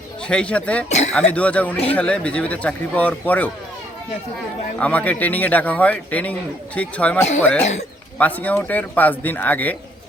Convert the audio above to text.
সেই সাথে আমি 2019 সালে বিজেপিতে চাকরি পাওয়ার পরেও আমাকে ট্রেনিংয়ে ডাকা হয়। ট্রেনিং ঠিক 6 মাস পরে পাসিং আউটের 5 দিন আগে।